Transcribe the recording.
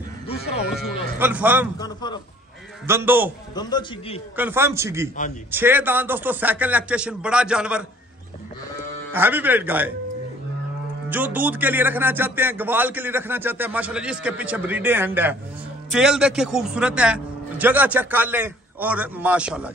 दूसरा ਹੁਣ ਸੂਣਾ। Confirm? Confirm. ਦੰਦੋਂ? ਦੰਦੋਂ ਛਿੱਗੀ। Confirm ਛਿੱਗੀ? हाँ जी। छह दांत दोस्तों, सेकंड लैक्टेशन, बड़ा जानवर, हैवी वेट गाय, जो दूध के लिए रखना चाहते हैं, गवाल के लिए रखना चाहते हैं, माशाल्लाह जी। इसके पीछे ब्रीडे एंड है। टेल देखिए, खूबसूरत है, जगह चेक कर लें और माशाल्लाह।